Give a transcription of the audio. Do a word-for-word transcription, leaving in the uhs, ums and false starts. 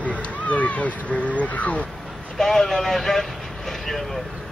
Very close to where we were before.